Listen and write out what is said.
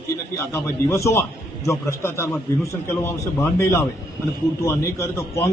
નથી. આગામી દિવસોમાં જો ભ્રષ્ટાચારમાં ભીનું સંકેલવામાં આવશે, બહાર નહીં લાવે અને પૂરતું આ નહીં કરે તો.